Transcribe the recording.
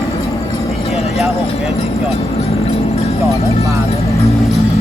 ไอ้เหี้ยระยะ6 เมตรนี่จอด จอดแล้วมาเลย